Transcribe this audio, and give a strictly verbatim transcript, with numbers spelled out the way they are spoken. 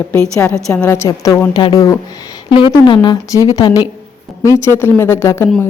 చెప్పి శరత్చంద్ర చెప్తూ ఉంటాడు. లేదు నాన్న, జీవితాన్ని మీ చేతుల మీద గగన్.